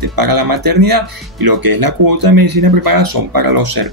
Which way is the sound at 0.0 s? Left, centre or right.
Right.